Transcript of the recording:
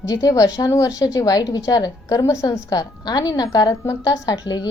जिथे वर्षानुवर्षाचे वाईट विचार, कर्मसंस्कार आणि नकारात्मकता साठलेली.